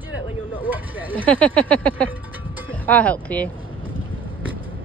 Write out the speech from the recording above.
Do it when you're not watching. I'll help you.